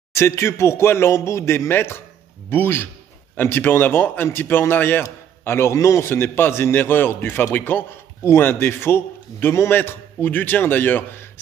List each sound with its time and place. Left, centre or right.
0.1 s a man's voice: left